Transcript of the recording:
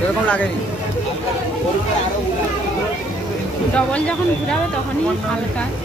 এরকম লাগেনি। ডবল যখন ঘুরাবে তখনই হালকা।